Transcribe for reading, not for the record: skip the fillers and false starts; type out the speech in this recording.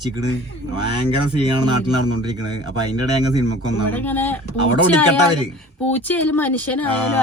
ഭയങ്കര സീനാണ് നാട്ടിൽ നടന്നുകൊണ്ടിരിക്കണത്. അപ്പൊ അതിന്റെ ഇടയിൽ ഞങ്ങൾ സിനിമക്ക് വന്നാണ്. അവിടെ ഓടിക്കട്ടവര്. പൂച്ചയായാലും മനുഷ്യനായാലും.